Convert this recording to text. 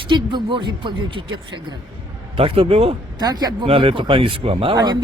Wstyd by było powiedzieć, że przegrał. Tak to było? Tak jak No ale to pani skłamała. Ale.